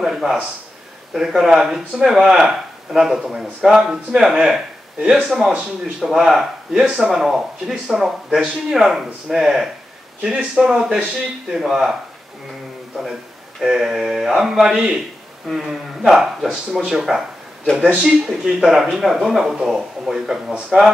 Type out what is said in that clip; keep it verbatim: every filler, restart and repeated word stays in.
なります。それからみっつめは何だと思いますか？みっつめはね、イエス様を信じる人はイエス様のキリストの弟子になるんですね。キリストの弟子っていうのは、うーんとね、えー、あんまり、うーん、あ、じゃあ質問しようか。じゃあ弟子って聞いたらみんなはどんなことを思い浮かべますか？